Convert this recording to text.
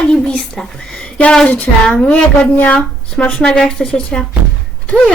Zajebiste. Ja wam życzę miłego dnia, smacznego jak chcecie. To ja.